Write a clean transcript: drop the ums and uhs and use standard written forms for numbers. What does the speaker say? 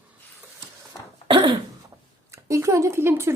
İlk önce film